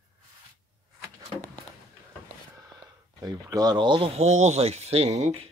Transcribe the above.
I've got all the holes, I think.